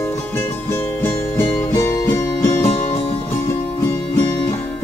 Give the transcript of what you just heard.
(no speech)